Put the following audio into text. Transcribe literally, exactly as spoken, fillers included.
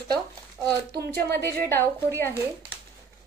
तुमच्यामध्ये जे डावखोरी आहे.